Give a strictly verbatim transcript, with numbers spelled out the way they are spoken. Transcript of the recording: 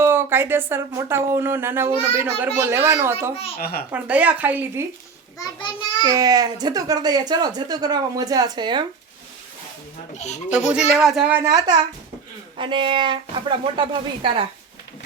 કાયદેસર મોટા વહુનો, નાના વહુનો, બેનો ગરબો લેવાનો હતો, પણ દયા ખાઈ લીધી કે જતું કરી દઈએ, ચલો જતું કરવામાં મજા છે એમ. પ્રભુજી લેવા જવાના હતા અને આપણા મોટા ભાભી તારા.